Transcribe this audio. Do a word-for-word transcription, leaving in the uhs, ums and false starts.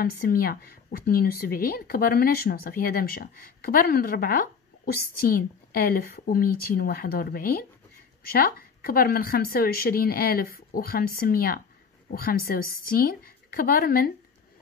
خمسمية واثنين وسبعين كبر من شنو؟ صافي هذا مشى. كبر من ربعة وستين ألف وميتين وواحد وربعين مشى. كبر من خمسة وعشرين ألف وخمسمية وخمسة وستين، كبر من.